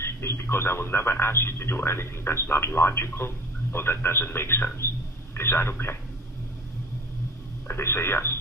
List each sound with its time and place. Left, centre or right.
0.0 s speech: left
7.6 s speech: left